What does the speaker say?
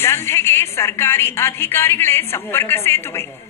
ದಂಧೆಗೆ ಸರ್ಕಾರಿ ಅಧಿಕಾರಿಗಳೇ ಸಂಪರ್ಕ ಸೇತುವೆ.